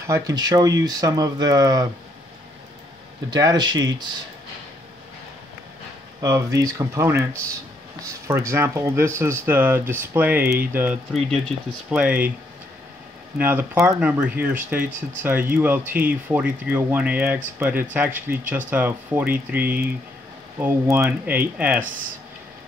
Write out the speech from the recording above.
I can show you some of the data sheets of these components. For example, this is the display, the 3-digit display. Now the part number here states it's a ULT 4301AX, but it's actually just a 4301AS.